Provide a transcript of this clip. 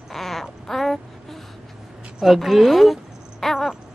A goo?